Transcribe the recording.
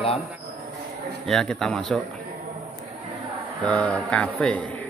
Ya, kita masuk ke kafe.